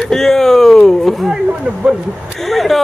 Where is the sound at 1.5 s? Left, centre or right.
Centre.